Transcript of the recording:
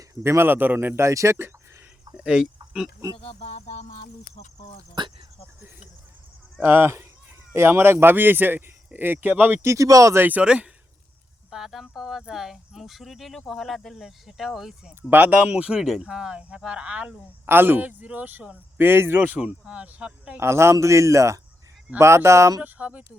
বেমালা ধরনের ডাল শেখ। এই বাদাম আলু সব পাওয়া যায়, সব কিছু। এই আমার এক ভাবি এসে, ভাবি কি কি পাওয়া যায় এই চরে? বাদাম পাওয়া যায়, মুসুরি ডালও পহলা দিলে সেটা হয়েছে। বাদাম, মুসুরি ডাল, হ্যাঁ, এবার আলু, আলু। পেঁয়াজ, রসুন, পেঁয়াজ, রসুন। হ্যাঁ, সবটাই। আলহামদুলিল্লাহ। বাদাম সবই।